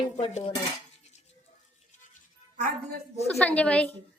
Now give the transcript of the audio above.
ઉપર ઢોર. શું સંજયભાઈ?